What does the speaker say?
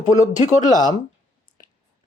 উপলব্ধি করলাম।